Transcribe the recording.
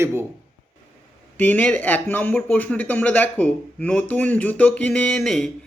দেব। 3-এর 1 নম্বর প্রশ্নটি তোমরা দেখো, নতুন জুতো কিনে এনে।